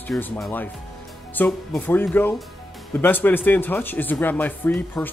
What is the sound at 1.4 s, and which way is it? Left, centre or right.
Speech, left.